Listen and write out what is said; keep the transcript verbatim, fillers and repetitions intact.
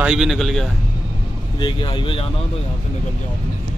Highway निकल गया है, देखिए हाईवे जाना हो तो यहाँ से निकल जाओ अपने।